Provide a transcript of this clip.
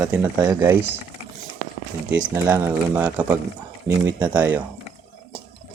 Parating na tayo, guys. Tiis na lang, makakapag-mingwit na tayo.